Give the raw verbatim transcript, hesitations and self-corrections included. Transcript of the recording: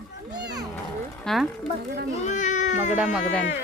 ಹಾಂ, ಮಗಡ ಮಗದಾನಿ.